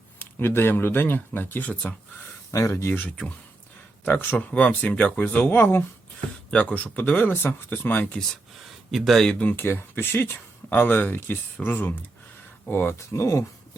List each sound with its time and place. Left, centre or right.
0.2 s speech: left
2.5 s speech: left
4.4 s speech: left
6.5 s speech: left
8.9 s speech: centre
9.3 s speech: left
9.6 s speech: left
13.1 s speech: left